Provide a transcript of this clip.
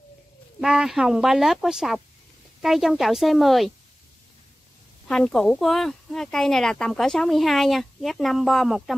Ba hồng ba lớp có sọc. Cây trong chậu C10. Hoành cũ của cây này là tầm cỡ 62 nha, ghép 5 bo.